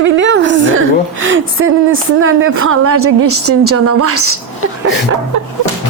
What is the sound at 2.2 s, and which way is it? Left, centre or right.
A woman's voice, right.